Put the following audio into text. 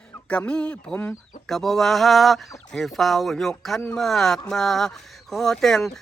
ก็มีผมก็บ่ว่า ให้เฝ้ายกขันหมากมา ขอแต่ง